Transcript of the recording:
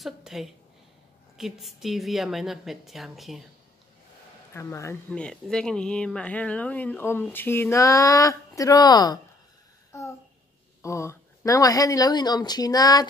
Sawt thei. Kids TV a maina hmet thiam khi. Amah an hmeh vek a ni hi mah hian alo in awm thin a tiraw? Aw nangmah hian ilo in awm thin a.